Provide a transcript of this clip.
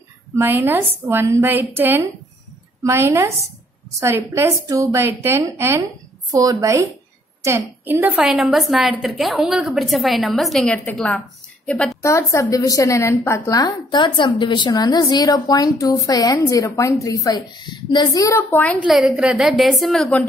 minus 1 by 10 minus, sorry, plus 2 by 10 and 4 by 10. இந்த 5 numbers நான் எடுத்திருக்கேன். உங்களுக்கு பிடிச்ச 5 நம்பர்ஸ் நீங்க எடுத்துக்கலாம். இப்போ தேர்ட் சப்டிவிஷன் என்னன்னு பார்க்கலாம். தேர்ட் சப்டிவிஷன் வந்து 0.25 and 0.35. இந்த 0 பாயிண்ட்ல இருக்கிறத டெசிமல் கொண்டு